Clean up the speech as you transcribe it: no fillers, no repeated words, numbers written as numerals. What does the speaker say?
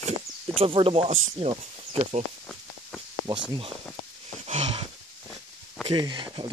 Except for the moss, you know, careful. Mossy moss. Okay.